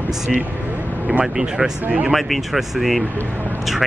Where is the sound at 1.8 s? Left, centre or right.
Right.